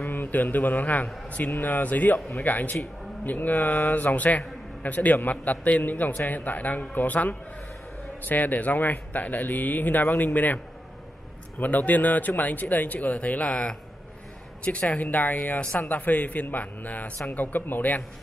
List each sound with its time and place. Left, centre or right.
0.0 s a man's voice: left
11.6 s a man's voice: left